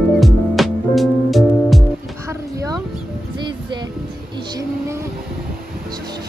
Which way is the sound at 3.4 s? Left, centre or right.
Centre.